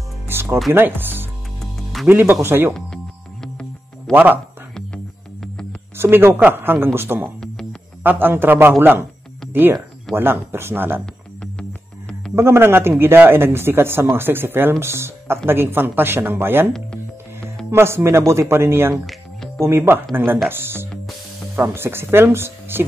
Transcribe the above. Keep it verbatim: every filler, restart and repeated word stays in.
Scorpio Nights, Bilib Ako Sa'yo, Warat, Sumigaw Ka Hanggang Gusto Mo, at Ang Trabaho Lang, Dear, Walang Personalan. Bagaman ang ating bida ay naging sikat sa mga sexy films at naging fantasya ng bayan, mas minabuti pa rin niyang umiba ng landas. From sexy films, she